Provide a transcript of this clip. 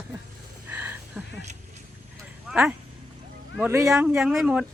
ไป หมดหรือยัง ยังไม่หมด